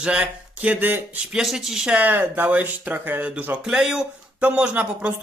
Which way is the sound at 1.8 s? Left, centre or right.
Right.